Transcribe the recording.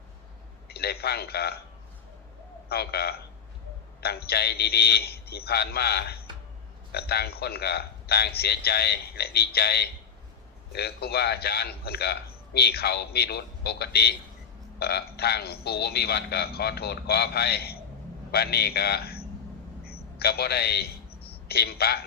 ที่ได้ฟังก็ เฮาก็ตั้งใจดีๆ ที่ผ่านมาก็ต่างคนก็ต่างเสียใจและดีใจ ครูบาอาจารย์เพิ่นก็มีเข้ามีหลุดปกติ ทางผู้บ่มีวัดก็ขอโทษขออภัย บัดนี้ก็บ่ได้ถิ่มปะ